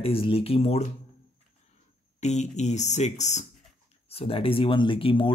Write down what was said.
Is leaky mode. TE6, so that is even leaky mode.